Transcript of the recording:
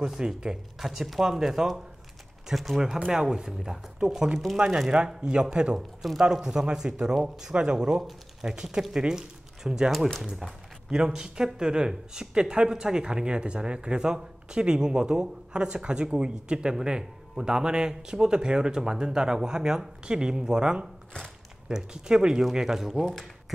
수 있게 같이 포함돼서 제품을 판매하고 있습니다. 또 거기뿐만이 아니라 이 옆에도 좀 따로 구성할 수 있도록 추가적으로 키캡들이 존재하고 있습니다. 이런 키캡들을 쉽게 탈부착이 가능해야 되잖아요. 그래서 키 리무버도 하나씩 가지고 있기 때문에 뭐 나만의 키보드 배열을 좀 만든다라고 하면 키 리무버랑 키캡을 이용해 가지고.